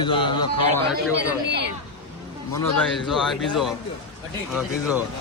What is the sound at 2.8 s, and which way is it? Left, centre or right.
Speech, centre.